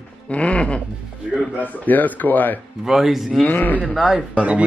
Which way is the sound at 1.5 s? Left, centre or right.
Left.